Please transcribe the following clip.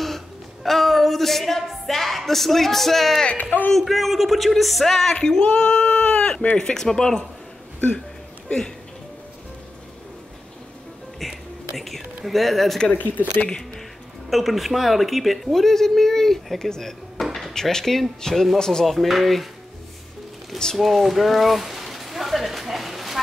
Oh, the straight up sack. The sleep sack. Oh, girl, we're gonna put you in a sack. What? Mary, fix my bottle. Thank you. That's gotta keep this big open smile to keep it. What is it, Mary? Heck is that? A trash can? Show the muscles off, Mary. Get swole, girl. Not that it's heavy.